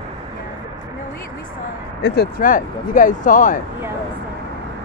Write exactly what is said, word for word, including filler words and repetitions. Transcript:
Yeah. No, we, we saw it. It's a threat. You guys saw it. Yeah, we saw it.